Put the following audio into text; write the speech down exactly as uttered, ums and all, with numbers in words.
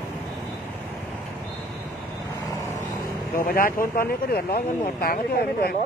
ตัวประชาชนตอนนี้ก็เดือดร้อนกันหมดป่าก็ช่วยไม่ได้